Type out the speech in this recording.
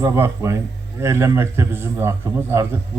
Bakmayın. Eğlenmek de bizim de hakkımız. Artık bu